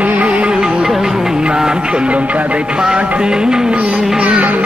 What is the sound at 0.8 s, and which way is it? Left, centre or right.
Music, centre.